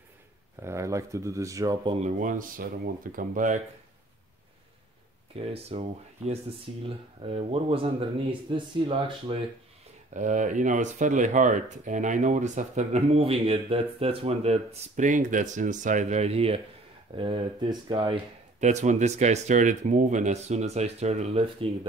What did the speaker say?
I like to do this job only once. I don't want to come back. Okay, so here's the seal. What was underneath this seal actually, you know, it's fairly hard, and I noticed after removing it that's when that spring that's inside right here, this guy, that's when this guy started moving as soon as I started lifting.